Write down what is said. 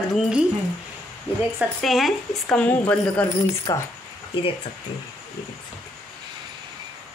दूंगी। ये देख सकते हैं, इसका मुंह बंद कर दूं इसका। ये देख सकते हैं, ये देख सकते हैं।